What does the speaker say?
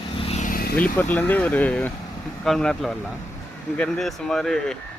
விழுப்புரத்துலேருந்து ஒரு 3/4 மணி நேரத்தில் வரலாம். இங்கேருந்து சுமார்